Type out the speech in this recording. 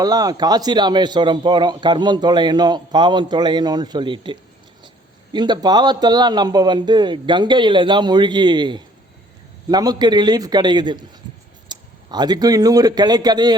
எல்லாம் காசி ராமேஸ்வரம் போகிறோம், கர்மம் தொலையணும், பாவம் தொலையணும்னு சொல்லிட்டு. இந்த பாவத்தெல்லாம் நம்ம வந்து கங்கையில் தான் மூழ்கி நமக்கு ரிலீஃப் கிடைக்குது. அதுக்கும் இன்னும் ஒரு கிளைக்கதையும்.